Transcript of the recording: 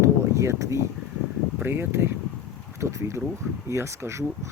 Хто є твій приятель, хто твій друг, і я скажу,